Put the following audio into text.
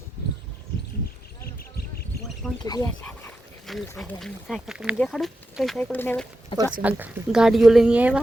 મોર પંખી બે છે. સાયકલ તમને દેખાડું, કઈ સાયકલ લઈને આવ્યા? ગાડીઓ લઈને આવ્યા.